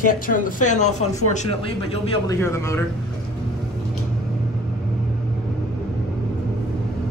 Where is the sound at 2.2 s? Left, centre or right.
Centre.